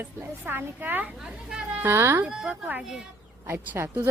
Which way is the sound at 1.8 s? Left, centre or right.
Right.